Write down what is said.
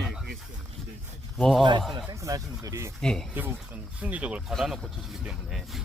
와. 슬라이스나 생크 나신 분들이 대부분 심리적으로 닫아놓고 치시기 때문에.